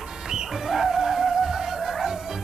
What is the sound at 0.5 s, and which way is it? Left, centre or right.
Music, centre.